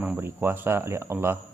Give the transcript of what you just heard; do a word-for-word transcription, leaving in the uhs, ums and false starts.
Memberi kuasa oleh Allah.